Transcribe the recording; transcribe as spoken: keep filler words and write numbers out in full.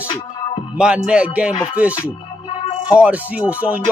My net game official. Hard to see what's on your.